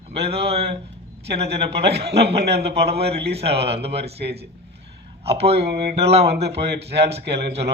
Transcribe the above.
நம்ம ஏதோ சின்ன சின்ன படங்கள்லாம் பண்ணி அந்த படமே ரிலீஸ் ஆகாது, அந்த மாதிரி ஸ்டேஜ். அப்போது இவங்ககிட்டலாம் வந்து போய் சான்ஸ் கேளுங்கன்னு சொல்லுவாங்க.